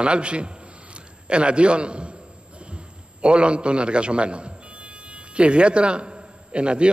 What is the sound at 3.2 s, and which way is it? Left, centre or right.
A man's voice, right.